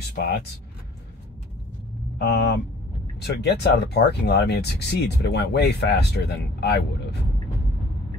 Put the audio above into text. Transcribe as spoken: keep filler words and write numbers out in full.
Spots. Um, so it gets out of the parking lot. I mean, it succeeds, but it went way faster than I would have.